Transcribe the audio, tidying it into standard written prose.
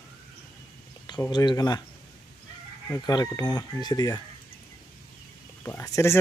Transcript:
Thok ri rwgana. Karai kutung bisi riya. Ba, sere sere.